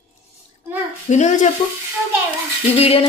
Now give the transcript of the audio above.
విను, చెప్పు. ఈ వీడియో.